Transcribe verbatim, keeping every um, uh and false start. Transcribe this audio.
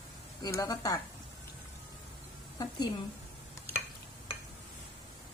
คือแล้วก็ตัก ทับทิม